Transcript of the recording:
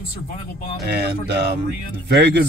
And very good.